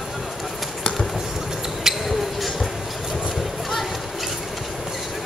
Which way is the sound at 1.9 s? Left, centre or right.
Centre.